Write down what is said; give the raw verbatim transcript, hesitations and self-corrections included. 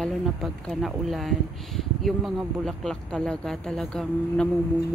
Lalo na pagka naulan, yung mga bulaklak talaga, talagang namumumu.